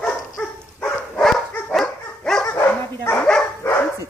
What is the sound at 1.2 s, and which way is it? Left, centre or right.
Dog, centre.